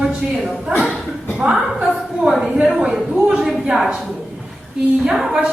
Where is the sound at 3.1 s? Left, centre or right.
Centre.